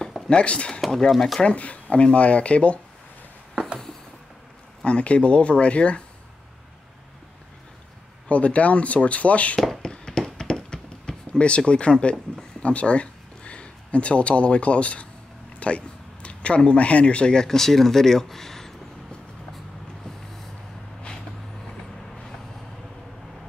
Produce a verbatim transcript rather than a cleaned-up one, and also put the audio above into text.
Next, I'll grab my crimp, I mean my uh, cable. On the cable over right here. Hold it down so it's flush. Basically crimp it, I'm sorry, until it's all the way closed. Tight. I'm trying to move my hand here so you guys can see it in the video.